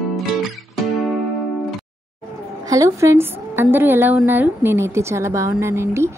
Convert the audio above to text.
Hello friends, అందరూ ఎలా ఉన్నారు? నేనైతే చాలా బాగున్నానండి.